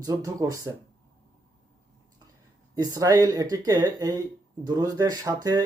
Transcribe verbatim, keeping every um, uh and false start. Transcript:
যুদ্ধ করছে। ইসরায়েল এটিকে এই দ্রুজদের সাথে।